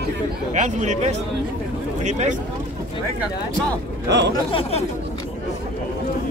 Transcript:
Ernst, Budapest? Budapest? No.